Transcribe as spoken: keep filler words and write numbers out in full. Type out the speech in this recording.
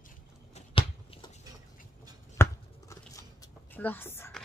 Lost.